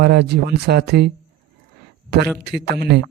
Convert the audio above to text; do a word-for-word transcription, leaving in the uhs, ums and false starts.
જીવનસાથી તરફથી તમને.